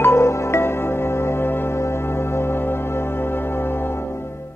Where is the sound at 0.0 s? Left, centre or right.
Left.